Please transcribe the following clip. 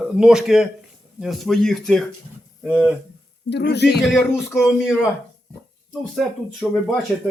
Ножки своїх цих любителів руського міра. Ну, все тут, що ви бачите.